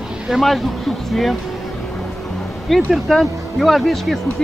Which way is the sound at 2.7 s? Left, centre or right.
Centre.